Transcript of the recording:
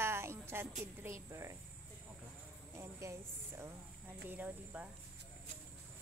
Enchanted River. Ayan guys, oh, ang linaw, di ba?